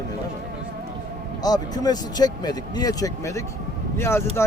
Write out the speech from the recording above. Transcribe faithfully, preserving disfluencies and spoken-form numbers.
Abi kümesi çekmedik. Niye çekmedik? Niyazi.